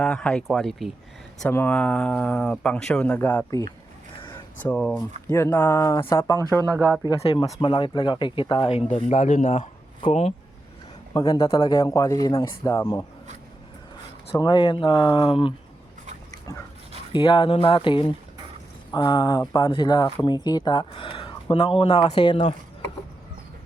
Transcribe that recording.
High quality sa mga pang show na gapi. So, yun, sa pang show na gapi kasi mas malaki talaga kikitain doon, lalo na kung maganda talaga yung quality ng isda mo. So ngayon, iano natin paano sila kumikita. Unang-una kasi ano,